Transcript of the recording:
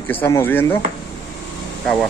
Que estamos viendo.